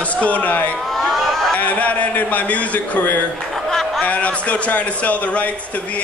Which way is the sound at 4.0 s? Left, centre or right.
Left.